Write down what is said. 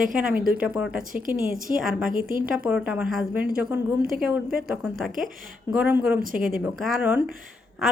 দেখেন আমি দুইটা পরোটা ছেঁকে নিয়েছি, আর বাকি তিনটা পরোটা আমার হাজব্যান্ড যখন ঘুম থেকে উঠবে তখন তাকে গরম গরম ছেঁকে দেবো, কারণ।